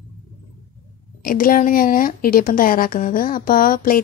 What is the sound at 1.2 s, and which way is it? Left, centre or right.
Speech, left.